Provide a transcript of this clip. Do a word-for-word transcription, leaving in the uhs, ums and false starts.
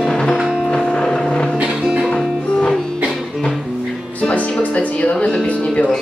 Спасибо, кстати, я давно эту песню не пела.